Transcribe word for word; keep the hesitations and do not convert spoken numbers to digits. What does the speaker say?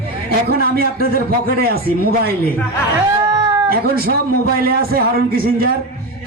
এখন আমি আপনাদের পকেটে আছি, মোবাইলে। এখন সব মোবাইলে আছে হারুন কিসিঞ্জার।